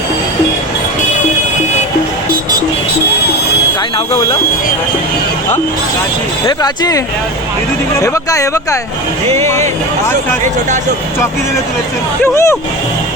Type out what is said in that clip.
काय नाव काय बोललं? हा, हे प्राची, हे बघ काय, हे बघ काय. चौकी दिले तुला, चल. युहू.